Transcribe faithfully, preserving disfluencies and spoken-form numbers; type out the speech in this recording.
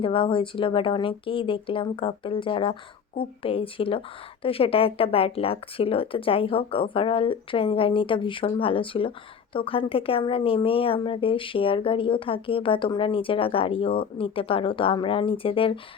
দেওয়া হয়েছিল, বাট অনেকেই দেখলাম কাপল যারা কুপ পেয়েছিল, তো সেটা একটা ব্যাড লাক ছিল। তো যাই হোক, ওভারঅল ট্রেন জার্নিটা ভীষণ ভালো ছিল। তো ওখান থেকে আমরা নেমে আমাদের শেয়ার গাড়িও থাকে বা তোমরা নিজেরা গাড়িও নিতে পারো। তো আমরা নিজেদের।